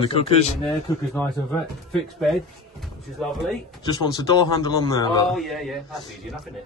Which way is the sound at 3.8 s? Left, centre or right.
Centre.